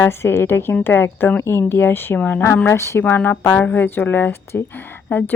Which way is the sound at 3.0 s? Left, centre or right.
Left.